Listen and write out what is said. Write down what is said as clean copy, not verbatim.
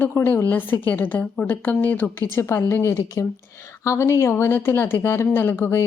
കൂടെ ഉല്ലസിക്കരുത്. ഒടുക്കം നീ ദുഃഖിച്ച് പല്ലു ഞെരിക്കും. അവന് യൗവനത്തിൽ അധികാരം നൽകുകയോ.